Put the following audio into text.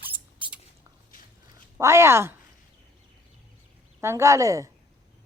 வாயா தங்காளு.